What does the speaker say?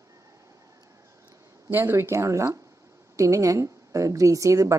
ഞാൻ ഒഴിക്കാനുള്ള ടിന്ന് ഞാൻ ഗ്രീസ് ചെയ്ത്.